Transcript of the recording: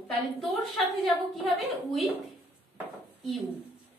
তাহলে তোর সাথে যাব কি হবে? With you.